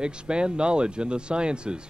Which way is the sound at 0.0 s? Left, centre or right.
Right.